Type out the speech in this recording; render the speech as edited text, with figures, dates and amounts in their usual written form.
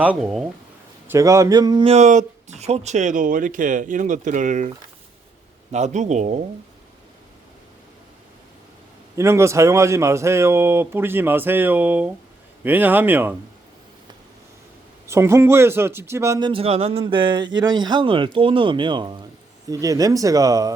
하고 제가 몇몇 쇼츠에도 이렇게 이런 것들을 놔두고 이런 거 사용하지 마세요, 뿌리지 마세요. 왜냐하면 송풍구에서 찝찝한 냄새가 났는데 이런 향을 또 넣으면 이게 냄새가